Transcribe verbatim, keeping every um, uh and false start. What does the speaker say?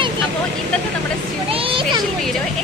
അപ്പോൾ ഇന്നത്തെ നമ്മുടെ സ്പെഷ്യൽ വീഡിയോ.